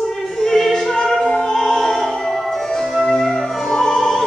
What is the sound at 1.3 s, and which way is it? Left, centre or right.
Opera, left.